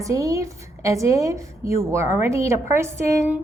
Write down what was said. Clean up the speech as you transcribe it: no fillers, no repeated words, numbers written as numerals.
As if you were already the person.